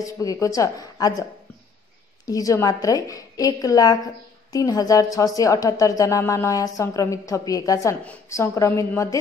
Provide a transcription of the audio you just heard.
पुगेको छ। आज हिजो मात्रै 1,03,678 जनामा नयाँ संक्रमित थपिएका छन्। संक्रमित मध्ये।